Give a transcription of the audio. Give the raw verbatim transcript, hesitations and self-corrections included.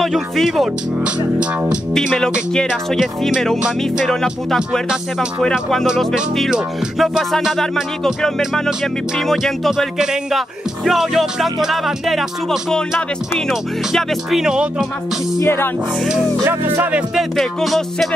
Soy un cíborg. Dime lo que quieras, soy efímero, un mamífero en la puta cuerda se van fuera cuando los ventilo. No pasa nada, hermanico, creo en mi hermano y en mi primo y en todo el que venga. Yo, yo planto la bandera, subo con la Vespino, ya Vespino, otro más quisieran. Ya tú sabes desde cómo se